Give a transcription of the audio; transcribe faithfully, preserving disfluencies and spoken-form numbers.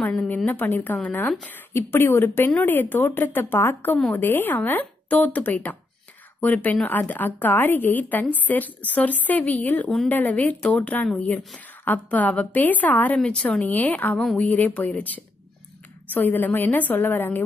மன்னன் என்ன பண்ணிருக்காங்கன்னா, இப்படி ஒரு பெண்ணுடைய தோற்றத்தை பார்க்கும் போதே அவன் தோத்து போயிட்டான். ஒரு பெண் அது அக்காரிகை தன் சொற்செவியில் உண்டளவே தோற்றான் உயிர். அப்ப அவ பேச ஆரம்பிச்சோனையே அவன் உயிரே போயிருச்சு. சோ இதுல என்ன சொல்ல வராங்க?